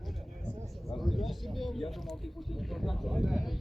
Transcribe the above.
Я думал, ты хочешь сказать, что